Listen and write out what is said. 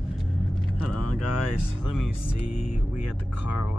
Hold on, guys. Let me see. We at the car.